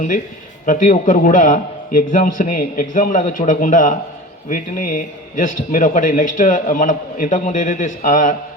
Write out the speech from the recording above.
ప్రతి ఒక్కరు కూడా ఎగ్జామ్స్ని ఎగ్జామ్ లాగా చూడకుండా వీటిని జస్ట్ మీరు ఒకటి నెక్స్ట్ మన ఇంతకుముందు ఏదైతే.